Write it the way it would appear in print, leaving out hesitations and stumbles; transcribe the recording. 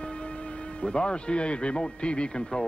With RCA's remote TV control.